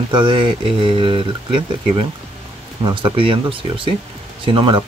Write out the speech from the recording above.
Del cliente, aquí ven, me lo está pidiendo sí o sí. Si no me la